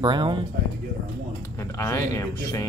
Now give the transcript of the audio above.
Brown. And I am Shane.